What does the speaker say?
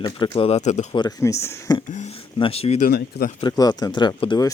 Прикладати до хворих місць. Наші відео навіть куди прикладати не треба. Подивився.